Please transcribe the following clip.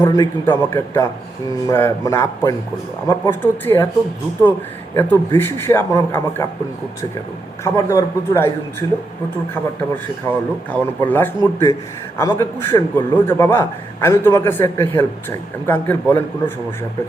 ধরনের কিন্তু আমাকে একটা মানে আপ্যায়ন করলো। আমার প্রশ্ন হচ্ছে, এত দ্রুত এত বেশি সে আমাকে আপ্যায়ন করছে কেন? খাবার দাবার প্রচুর আয়োজন ছিল, প্রচুর খাবার টাবার সে খাওয়ালো। খাওয়ানোর পর লাস্ট মুহূর্তে আমাকে কোশ্চেন করলো যে বাবা, আমি তোমার কাছে একটা হেল্প চাই। আমি আঙ্কেল বলেন, কোনো সমস্যা, আপনাকে।